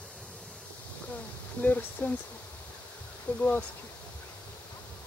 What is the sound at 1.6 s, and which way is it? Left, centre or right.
Speech, left.